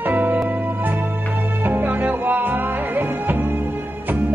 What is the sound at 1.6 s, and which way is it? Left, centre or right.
Music, right.